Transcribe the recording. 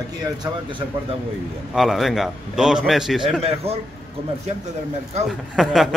Aquí el chaval que se porta muy bien. Hala, venga, dos meses. El mejor comerciante del mercado.